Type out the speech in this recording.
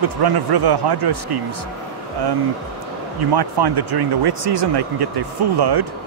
With run-of-river hydro schemes, you might find that during the wet season they can get their full load.